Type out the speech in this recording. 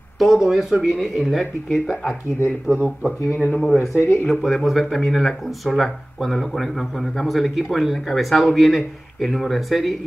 Todo eso viene en la etiqueta aquí del producto. Aquí viene el número de serie y lo podemos ver también en la consola. Cuando nos conectamos el equipo, en el encabezado viene el número de serie.